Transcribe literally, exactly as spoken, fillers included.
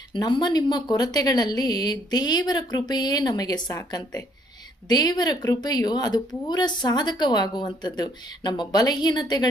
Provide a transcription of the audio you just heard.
ನಮ್ಮ ನಿಮ್ಮ ಕೊರತೆಗಳಲ್ಲಿ ದೇವರ ಕೃಪೆಯೇ ನಮಗೆ ಸಾಕಂತೆ. ದೇವರ ಕೃಪೆಯು ಅದು ಪೂರ ಸಾಧಕವಾಗುವಂಥದ್ದು. ನಮ್ಮ ಬಲಹೀನತೆಗಳ.